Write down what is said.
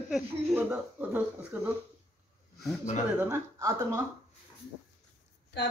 वो दो, उसको दो, उसको दे दो ना। आओ तुम।